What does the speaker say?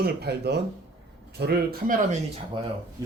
팔던 저를 카메라맨이 잡아요.